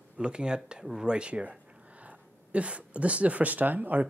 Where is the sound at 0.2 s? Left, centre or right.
Right.